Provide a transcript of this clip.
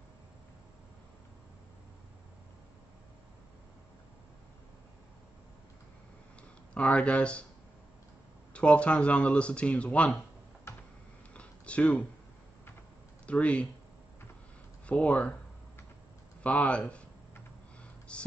All right, guys. 12 times down the list of teams. 1, 2, 3, 4, 5,